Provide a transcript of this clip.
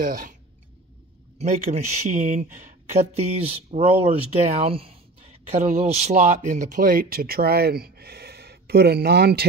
Make a machine, cut these rollers down, cut a little slot in the plate to try and put a